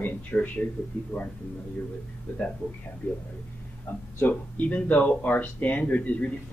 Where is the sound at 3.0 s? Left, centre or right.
Left.